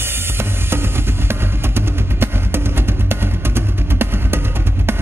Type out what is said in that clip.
(no speech)